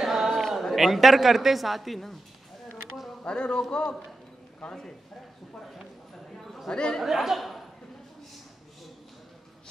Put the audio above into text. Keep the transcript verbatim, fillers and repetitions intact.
Enter करते साथ ही ना। अरे रोको, कहाँ से? अरे।